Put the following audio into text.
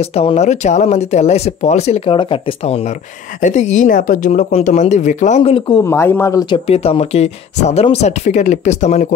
ఇస్తూ ఉన్నారు. చాలామందితో ఎల్ఐసి పాలసీలు కూడా కట్టిస్తూ ఉన్నారు. అయితే ఈ నేపథ్యంలో కొంతమంది వికలాంగులకు మాయమాటలు చెప్పి తమకి సదరం సర్టిఫికేట్లు ఇప్పిస్తామని.